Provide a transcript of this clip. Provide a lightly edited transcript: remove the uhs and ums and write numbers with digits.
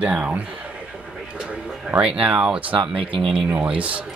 Down. Right now it's not making any noise.